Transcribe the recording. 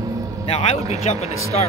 Now, I would be jumping to start.